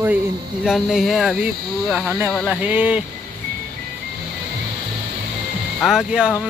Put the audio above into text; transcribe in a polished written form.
कोई इंतजार नहीं है, अभी पूरा आने वाला है। आ गया हम।